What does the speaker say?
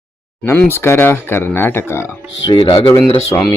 ನಮಸ್ಕಾರ ಕರ್ನಾಟಕ. ಶ್ರೀ ರಾಘವೇಂದ್ರ ಸ್ವಾಮಿ.